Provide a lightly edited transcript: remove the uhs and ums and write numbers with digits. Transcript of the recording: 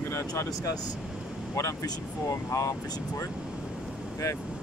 I'm gonna try to discuss what I'm fishing for and how I'm fishing for it. Okay.